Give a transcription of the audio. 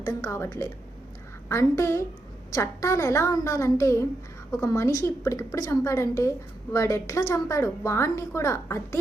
అర్థం కావట్లేదు. అంటే చట్టాలు ఎలా ఉండాలంటే, ఒక మనిషి ఇప్పటికిప్పుడు చంపాడంటే వాడు ఎట్లా చంపాడో వాడిని కూడా అదే.